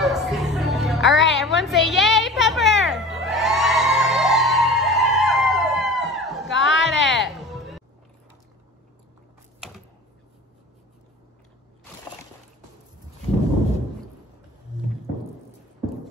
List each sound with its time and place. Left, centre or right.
0.0 s music: centre
6.5 s a sound: left
6.9 s music: centre